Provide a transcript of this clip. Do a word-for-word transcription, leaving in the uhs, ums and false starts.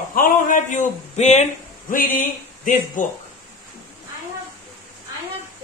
How long have you been reading this book? I have I have.